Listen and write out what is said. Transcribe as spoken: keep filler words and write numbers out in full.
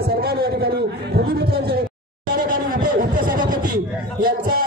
सन्मान या ठिकाणी भूमिपुत्रांच्या आणि उप उपसभापती यांचा.